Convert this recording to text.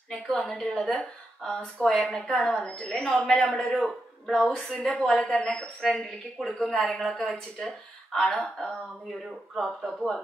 Neck വന്നിട്ടുള്ളത് square നെക്കാണ് വന്നിട്ടുള്ളത്. നോർമൽ നമ്മുടെ ഒരു ബ്ലൗസിന്റെ പോലെ തന്നെ ഫ്രണ്ടിലേക്ക് കുടുക്കും കാര്യങ്ങളൊക്കെ വെച്ചിട്ട് ആണ് ഈ ഒരു ക്രോപ്പ് ടോപ്പ്.